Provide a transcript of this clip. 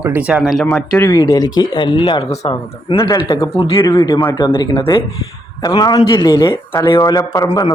Property ചാനലിന്റെ മറ്റൊരു വീഡിയോയിലേക്ക് എല്ലാവർക്കും സ്വാഗതം. ഇന്ന് ഡെൽറ്റക്ക് പുതിയൊരു വീഡിയോ മാറ്റി വന്നിരിക്കുന്നത് എറണാകുളം ജില്ലയിലെ തലയോലപ്പറമ്പ് എന്ന